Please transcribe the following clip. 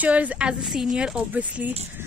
As a senior, obviously.